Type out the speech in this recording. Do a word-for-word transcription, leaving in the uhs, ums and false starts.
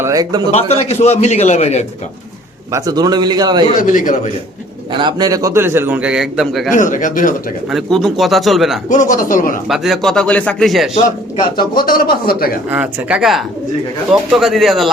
একদম কত? বাচ্চারা কিছু মিলি গেল বাইরে একটা। বাচ্চা দুটো মিলে গেল ভাই। দুটো মিলি গেল বাইরে। আর আপনি এটা কত লেছেন কোন কাকা? একদম কাকা দুই হাজার টাকা, দুই হাজার টাকা। মানে কোনো কথা চলবে না। কোনো কথা চলবে না। বাচ্চা কথা কইলে চাকরি শেষ। কথা বলে পাঁচ হাজার টাকা। আচ্ছা কাকা, জি কাকা। তকতকা দিয়ে দেওয়া।